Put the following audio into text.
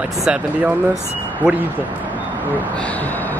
Like 70 on this. What do you think?